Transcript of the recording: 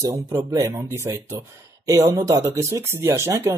Un problema, un difetto. E ho notato che su XDA c'è anche una